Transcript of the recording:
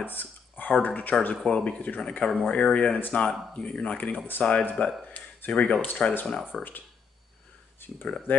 It's harder to charge the coil because you're trying to cover more area and it's not, you're not getting all the sides. But so here we go. Let's try this one out first. So you can put it up there.